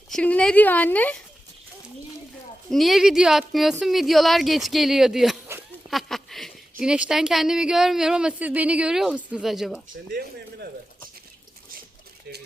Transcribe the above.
Şimdi ne diyor anne? Niye video atmıyorsun? Videolar geç geliyor diyor. Güneşten kendimi görmüyorum ama siz beni görüyor musunuz acaba? Sen değil mi Emine be?